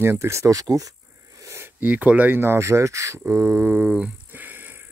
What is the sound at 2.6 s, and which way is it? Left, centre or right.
Speech, right.